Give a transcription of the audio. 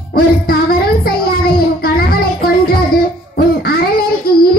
ஒரு தவறும் செய்யாத என் கணவனை கொன்றது உன் அறநெறிக்கு.